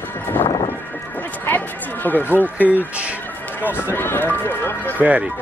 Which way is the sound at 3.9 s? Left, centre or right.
Left.